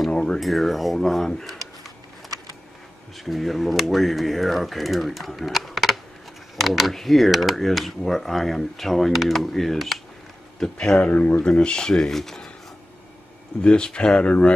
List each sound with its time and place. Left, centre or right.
0.1 s speech: centre
0.4 s speech: centre
10.6 s speech: centre
11.4 s speech: centre
13.6 s speech: centre